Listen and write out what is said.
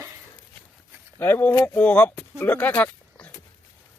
ไหนบ่ฮู้ปูครับ เลิกคัก